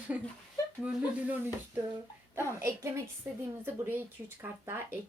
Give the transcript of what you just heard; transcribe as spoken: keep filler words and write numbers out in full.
Böyle Dilan işte. Tamam, eklemek istediğimizde buraya iki üç kart daha.